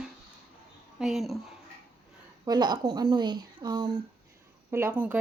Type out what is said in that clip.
Ayan oh. Wala akong ano eh. Wala akong.